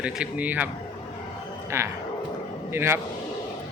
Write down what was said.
ในคลิปนี้ครับ นี่นะครับ